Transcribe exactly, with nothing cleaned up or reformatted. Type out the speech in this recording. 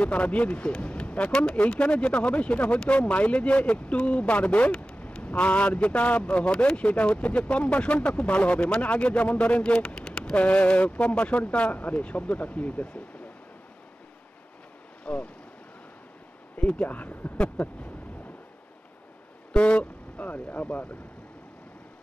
তারা দিয়ে দিছে। এখন এইখানে যেটা হবে সেটা হয়তো মাইলেজে একটু বাড়বে, আর যেটা হবে সেটা হচ্ছে যে কম্বাসনটা খুব ভালো হবে। মানে আগে যেমন ধরেন যে কম্বাসনটা, আরে শব্দটা কি হইতেছে এখানে, ও এইটা তো, আরে আবার।